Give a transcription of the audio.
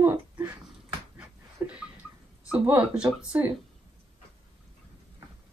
Собака, жабцы.